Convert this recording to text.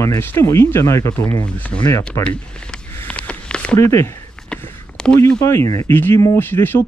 はね、してもいいんじゃないかと思うんですよね、やっぱり。それで、こういう場合にね、異議申出書。